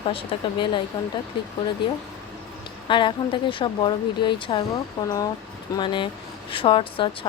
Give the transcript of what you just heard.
পাশে থাকা বেল আইকনটা ক্লিক করে দিও। আর এখন থেকে সব বড় ভিডিওই ছাড়বো, কোনো মানে শর্টস আর।